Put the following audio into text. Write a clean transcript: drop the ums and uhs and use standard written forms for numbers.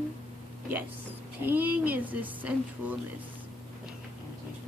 Yes, peeing is a sensualness.